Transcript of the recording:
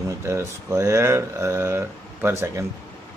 Meter square per second.